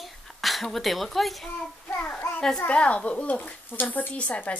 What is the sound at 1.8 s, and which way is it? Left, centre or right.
Child singing, left.